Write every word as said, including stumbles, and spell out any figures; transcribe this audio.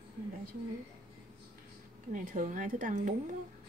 Để xuống nước. Cái này thường ai thích ăn bún á.